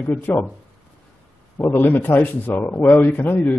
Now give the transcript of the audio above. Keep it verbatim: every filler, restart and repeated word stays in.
A good job. What are the limitations of it? Well, you can only do